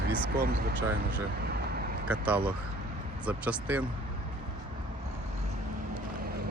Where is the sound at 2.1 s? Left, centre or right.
Centre.